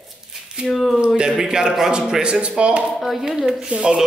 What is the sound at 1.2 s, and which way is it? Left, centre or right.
A man's voice, centre.